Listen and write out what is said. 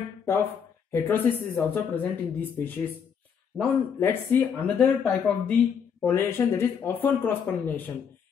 Of heterosis is also present in these species. Now let's see another type of the pollination, that is often cross pollination.